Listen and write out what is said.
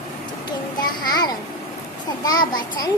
కింద హారం సదా బచన్.